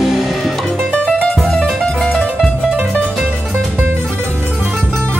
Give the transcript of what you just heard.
(no speech)